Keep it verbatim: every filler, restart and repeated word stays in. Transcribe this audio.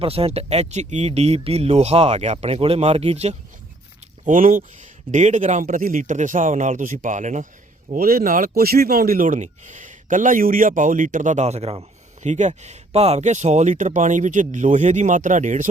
Percent H E D P ਲੋਹਾ ਆ ਗਿਆ ਆਪਣੇ ਕੋਲੇ ਮਾਰਕੀਟ 'ਚ। ਉਹਨੂੰ ਡੇਢ ਗ੍ਰਾਮ ਪ੍ਰਤੀ ਲੀਟਰ ਦੇ ਹਿਸਾਬ ਨਾਲ ਤੁਸੀਂ ਪਾ ਲੈਣਾ। ਉਹਦੇ ਨਾਲ ਕੁਝ ਵੀ ਪਾਉਣ ਦੀ ਲੋੜ ਨਹੀਂ, ਕੱਲਾ ਯੂਰੀਆ ਪਾਓ ਲੀਟਰ ਦਾ ਦਸ ਗ੍ਰਾਮ, ਠੀਕ ਹੈ। ਭਾਵ ਕਿ ਸੌ ਲੀਟਰ ਪਾਣੀ ਵਿੱਚ ਲੋਹੇ ਦੀ ਮਾਤਰਾ ਡੇਢ ਸੌ।